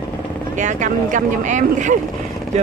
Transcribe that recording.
Dạ cầm giùm em cái.